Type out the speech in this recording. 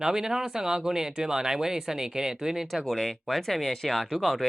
နောက်ပြီး2025ခုနှစ်အတွင်းမှာနိုင်ပွဲတွေဆက်နေခဲ့တဲ့သွေးလင်းထက်ကိုလည်း One Championship ဟာလူကောင်တွဲ။